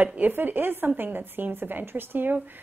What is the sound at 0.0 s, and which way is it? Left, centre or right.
Speech, right.